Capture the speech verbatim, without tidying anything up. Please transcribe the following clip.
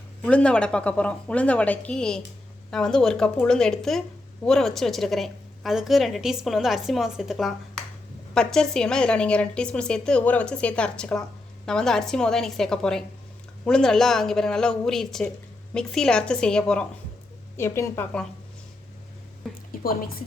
உளுந்த வடை பார்க்க போகிறோம். உளுந்த வடைக்கு நான் வந்து ஒரு கப்பு உளுந்து எடுத்து ஊற வச்சு வச்சுருக்கிறேன். அதுக்கு ரெண்டு டீஸ்பூன் வந்து அரிசி மாவு சேர்த்துக்கலாம். பச்சரிசி வேணுமா இதில் நீங்கள் ரெண்டு டீஸ்பூன் சேர்த்து ஊற வச்சு சேர்த்து அரைச்சிக்கலாம். நான் வந்து அரிசி மாவு தான் இன்றைக்கி சேர்க்க போகிறேன். உளுந்து நல்லா அங்கே பாருங்க, நல்லா ஊறிடுச்சு. மிக்சியில் அரைச்சி செய்ய போகிறோம். எப்படின்னு பார்க்கலாம். இப்போ ஒரு மிக்சி.